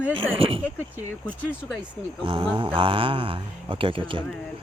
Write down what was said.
회사에서 깨끗이 고칠 수가 있으니까 고맙다. 아, 오케이. 네.